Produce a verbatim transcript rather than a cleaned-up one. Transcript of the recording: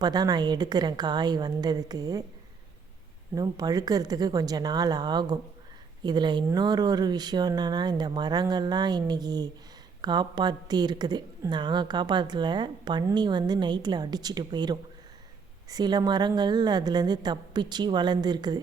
இப்போ தான் நான் எடுக்கிறேன் காய் வந்ததுக்கு. இன்னும் பழுக்கிறதுக்கு கொஞ்சம் நாள் ஆகும். இதில் இன்னொரு ஒரு விஷயம் என்னென்னா, இந்த மரங்கள்லாம் இன்றைக்கி காப்பாற்றி இருக்குது. நாங்கள் காப்பாற்றல, பன்னி வந்து நைட்டில் அடிச்சிட்டு போயிடும். சில மரங்கள் அதுலேருந்து தப்பிச்சு வளர்ந்துருக்குது.